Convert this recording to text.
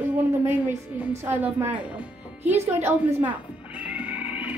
Is one of the main reasons I love Mario. He is going to open his mouth.